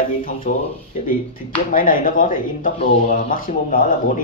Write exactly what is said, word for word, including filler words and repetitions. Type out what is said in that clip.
Nhìn thông số thiết bị thì chiếc máy này nó có thể in tốc độ maximum đó là bốn.